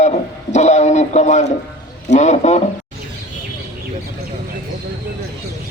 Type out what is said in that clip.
জেলা unit command Meherpur.